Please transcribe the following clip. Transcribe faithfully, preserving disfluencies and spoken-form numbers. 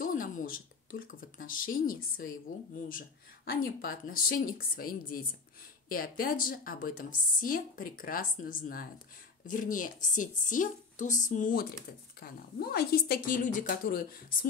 Она может только в отношении своего мужа, а не по отношению к своим детям. И опять же, об этом все прекрасно знают. Вернее, все те, кто смотрит этот канал. Ну, а есть такие люди, которые смотрят.